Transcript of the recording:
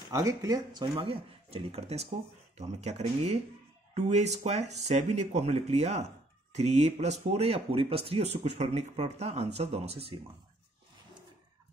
आगे क्लियर समझ में आ गया? चलिए करते हैं इसको। तो हमें क्या करेंगे, 2a square 7a को हमने लिख लिया 3a plus 4a या 4a plus 3, उससे कुछ फर्क नहीं पड़ता, आंसर दोनों से सेम आना।